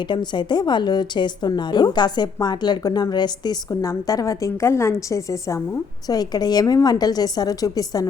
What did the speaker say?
Items అయితే వాళ్ళు చేస్తున్నారు. కాసేపు మాట్లాడుకున్నాం, రెస్ట్ తీసుకున్నాం. తర్వాత ఇంకా లంచ్ చేసేసాము. సో ఇక్కడ ఏమేమి వంటలు చేస్తారో చూపిస్తాను.